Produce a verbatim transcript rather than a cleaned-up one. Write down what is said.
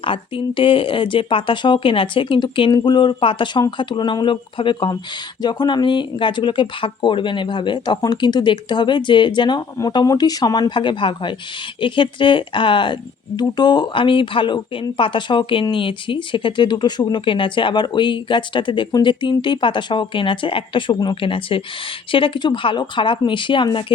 আর তিনটে যে পাতাসহ কেন আছে, কিন্তু কেনগুলোর পাতা সংখ্যা তুলনামূলকভাবে কম। যখন আপনি গাছগুলোকে ভাগ করবেন এভাবে, তখন কিন্তু দেখতে হবে যে যেন মোটামুটি সমান ভাগে ভাগ হয়। এক্ষেত্রে দুটো আমি ভালো কেন পাতাসহ কেন নিয়েছি, সেক্ষেত্রে দুটো শুকনো কেন আছে। আবার ওই গাছটাতে দেখুন যে তিনটেই পাতাসহ কেন আছে, একটা শুকনো কেন আছে। সেটা কিছু ভালো খারাপ মিশিয়ে আপনাকে।